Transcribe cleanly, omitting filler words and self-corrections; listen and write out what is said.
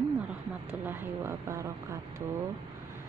Warahmatullahi wabarakatuh.